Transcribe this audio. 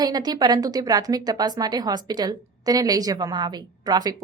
થઈ નથી, પરંતુ તે પ્રાથમિક તપાસ માટે હોસ્પિટલ તેને લઈ જવામાં આવી. ટ્રાફિક.